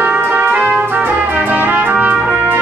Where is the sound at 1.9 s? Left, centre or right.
Right.